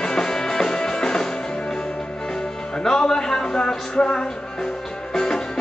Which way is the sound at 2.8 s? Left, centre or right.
Left.